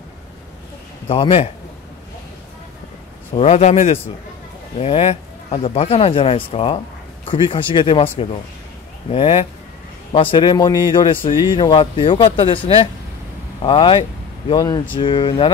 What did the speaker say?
ダメ。それはダメです。ねえ。あんたバカなんじゃないですか。首かしげてますけど。ねえ。まあ、セレモニードレスいいのがあってよかったですね。はい。47。